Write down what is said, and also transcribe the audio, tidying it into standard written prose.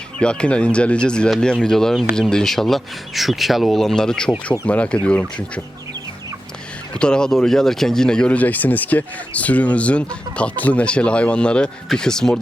Yakinen inceleyeceğiz ilerleyen videoların birinde inşallah. Şu kel olanları çok çok merak ediyorum çünkü. Bu tarafa doğru gelirken yine göreceksiniz ki sürümüzün tatlı neşeli hayvanları bir kısmı orada.